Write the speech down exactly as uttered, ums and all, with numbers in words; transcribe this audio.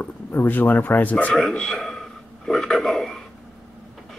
Original Enterprise. It's My friends, we've come home.